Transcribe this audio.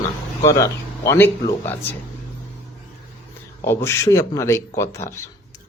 করার অনেক লোক আছে। অবশ্যই আপনার এই কথার।